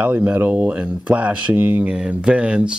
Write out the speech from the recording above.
Alumetal and flashing and vents.